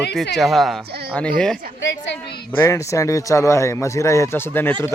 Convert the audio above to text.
चहा आणि हे ब्रेड सँडविच चालू आहे. मसिरा ह्याच्या सध्या नेतृत्व.